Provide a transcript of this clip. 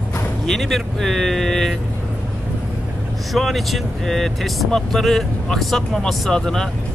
Yeni bir şu an için teslimatları aksatmaması adına.